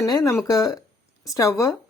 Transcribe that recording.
തന്നെ നമുക്ക് സ്റ്റവ്